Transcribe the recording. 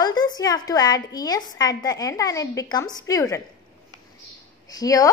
All this you have to add es at the end and it becomes plural. Here.